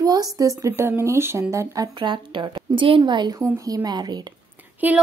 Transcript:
It was this determination that attracted Jane Wilde, whom he married. He